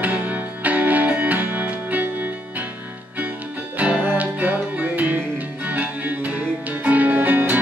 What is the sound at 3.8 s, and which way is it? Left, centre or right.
Music, right.